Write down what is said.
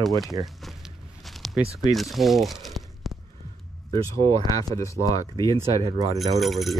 Of wood here. Basically, this whole half of this log, the inside had rotted out over the